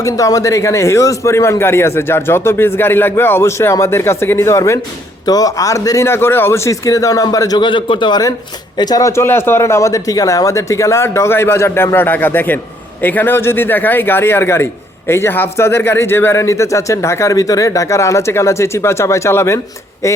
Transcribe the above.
কিন্তু আমাদের এখানে হিউজ পরিমাণ গাড়ি আছে, যার যত পিস গাড়ি লাগবে অবশ্যই আমাদের কাছ থেকে নিতে পারবেন। তো আর দেরি না করে অবশ্যই স্ক্রিনে দেওয়া নাম্বারে যোগাযোগ করতে পারেন। এছাড়াও চলে আসতে পারেন আমাদের ঠিকানায়। আমাদের ঠিকানা ডগাই বাজার, ডেমরা, ঢাকা। দেখেন এখানেও যদি দেখাই গাড়ি আর গাড়ি, এই যে হাফসাদের গাড়ি যে বেড়ে নিতে চাচ্ছেন ঢাকার ভিতরে, ঢাকার আনাচে কানাচে চিপা চাপায় চালাবেন, এই।